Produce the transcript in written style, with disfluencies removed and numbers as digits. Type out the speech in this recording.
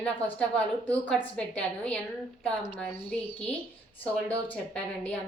First of all 2 cuts పెట్టాను. ఎంత మందికి సోల్డ్ అవుట్ చెప్పానండి.